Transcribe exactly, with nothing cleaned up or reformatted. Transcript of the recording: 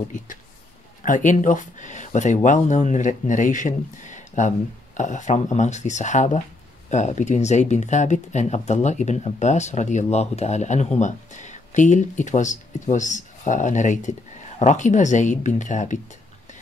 It. I end off with a well-known narration um, uh, from amongst the Sahaba uh, between Zayd bin Thabit and Abdullah ibn Abbas radiyallahu ta'ala anhuma. Qeel, it was, it was uh, narrated, Rakiba Zayd bin Thabit.